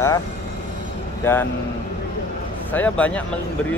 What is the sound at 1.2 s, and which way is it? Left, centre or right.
Speech, centre.